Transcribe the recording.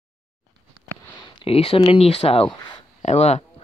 Are you sunning yourself? Hello?